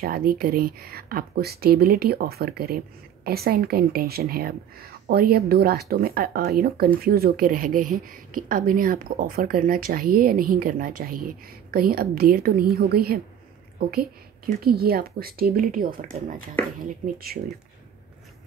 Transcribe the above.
शादी करें, आपको स्टेबिलिटी ऑफ़र करें, ऐसा इनका इंटेंशन है अब। और ये अब दो रास्तों में कंफ्यूज होकर रह गए हैं कि अब इन्हें आपको ऑफ़र करना चाहिए या नहीं करना चाहिए, कहीं अब देर तो नहीं हो गई है। ओके, क्योंकि ये आपको स्टेबिलिटी ऑफ़र करना चाहते हैं। Let me show you.